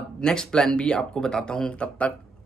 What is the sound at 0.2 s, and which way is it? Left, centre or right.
Speech, centre.